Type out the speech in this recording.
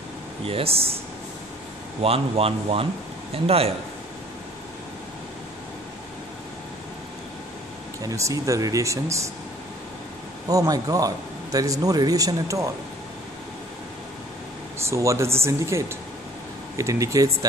Yes, 111 and dial. Can you see the radiations? Oh my god, there is no radiation at all. So what does this indicate? It indicates that